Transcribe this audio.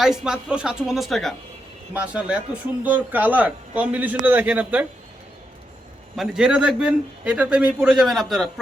Price মাত্র 750 টাকা। মাশাআল্লাহ, এত সুন্দর কালার কম্বিনেশনটা দেখেন আপনার, মানে যেটা দেখবেন এটার প্রেমেই পড়ে যাবেন আপনারা।